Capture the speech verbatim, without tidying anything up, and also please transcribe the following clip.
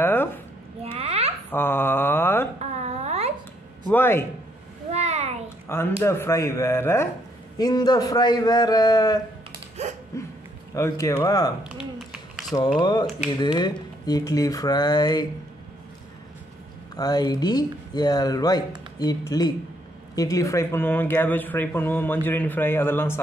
F R R Y. Y. அந்த fry வேற, இந்த ஃப்ரை வேற, ஓகேவா? ஸோ இது idli fry, I D L Y, idli. Idli fry பண்ணுவோம், கேபேஜ் ஃப்ரை பண்ணுவோம், மஞ்சூரியன் ஃப்ரை அதெல்லாம்.